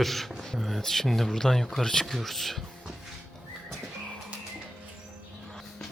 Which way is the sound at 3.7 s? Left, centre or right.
Centre.